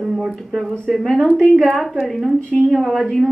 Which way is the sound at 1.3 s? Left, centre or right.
Centre.